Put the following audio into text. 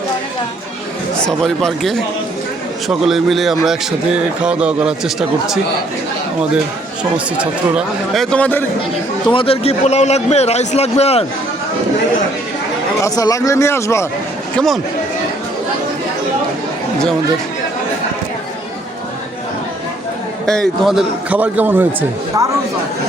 Safari পার্কে সকলে মিলে আমরা একসাথে খাওয়া দাওয়া করার চেষ্টা করছি, আমাদের সমস্ত ছাত্ররা। এই তোমাদের তোমাদের কি পোলাও লাগবে, রাইস লাগবে আর? আচ্ছা, লাগলে নিয়ে আসবা, কেমন? যে আমাদের এই তোমাদের খাবার কেমন হয়েছে?